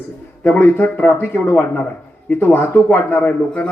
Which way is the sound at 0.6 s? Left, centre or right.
Left.